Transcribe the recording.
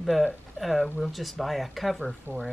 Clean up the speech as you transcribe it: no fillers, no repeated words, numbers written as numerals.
But we'll just buy a cover for